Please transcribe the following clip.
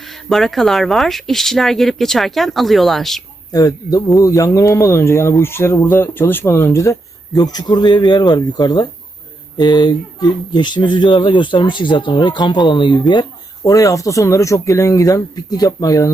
Barakalar var. İşçiler gelip geçerken alıyorlar. Evet, bu yangın olmadan önce, yani bu işçiler burada çalışmadan önce de Gökçukur diye bir yer var yukarıda. Geçtiğimiz videolarda göstermiştik zaten orayı. Kamp alanı gibi bir yer. Oraya hafta sonları çok gelen giden, piknik yapmaya gelen.